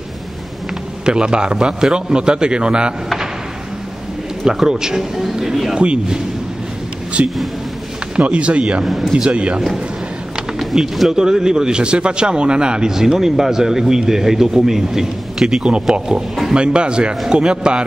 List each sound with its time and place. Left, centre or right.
1.0 s a man's voice: right
4.6 s a man's voice: centre
7.2 s speech: right
8.2 s a man's voice: right
8.8 s a man's voice: centre
9.3 s a man's voice: right
10.7 s a man's voice: centre
12.9 s a man's voice: centre
16.5 s a man's voice: right